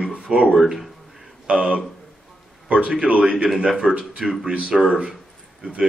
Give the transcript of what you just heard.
Forward, particularly in an effort to preserve the